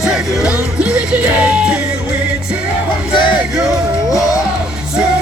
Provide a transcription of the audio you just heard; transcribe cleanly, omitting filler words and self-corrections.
KT 위즈의 황재균.